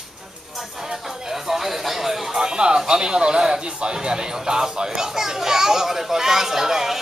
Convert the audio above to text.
係啦，放喺度等佢。嗱，咁啊，台面嗰度咧有啲水嘅，你要加水啦，知唔知啊？好啦，我哋過去加水啦。